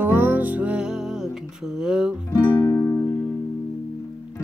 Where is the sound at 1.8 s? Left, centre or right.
Centre.